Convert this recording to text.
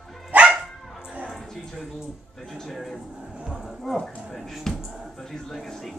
Teetotal, vegetarian, rather unconventional. But his legacy.